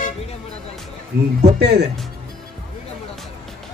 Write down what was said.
ಗೊತ್ತೇ ಇದೆ.